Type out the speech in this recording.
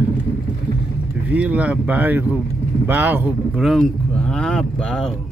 Vila Bairro Barro Branco. Ah, Barro.